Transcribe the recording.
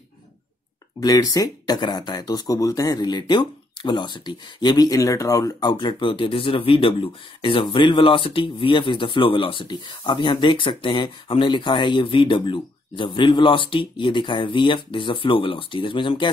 Blade से टकराता है, तो उसको बोलते हैं रिलेटिव वेलोसिटी। ये भी इनलेट और आउटलेट पे होती है। This is VW is a whirl velocity, VF is the flow velocity. आप यहां देख सकते हैं हमने लिखा है ये VW the whirl velocity, ये दिखा है VF, this is the flow velocity. That means हम कह